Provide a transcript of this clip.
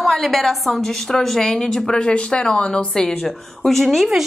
Não há liberação de estrogênio e de progesterona, ou seja, os níveis